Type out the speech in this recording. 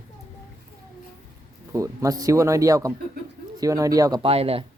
พูดมาซิวน้อยเดียวกับ ซิวน้อยเดียวกับไปเลย